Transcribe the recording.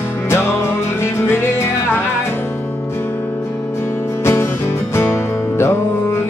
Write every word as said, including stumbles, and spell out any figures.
Don't leave me high. Don't.